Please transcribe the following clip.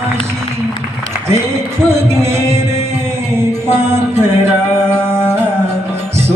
झेप घे रे पाखरा.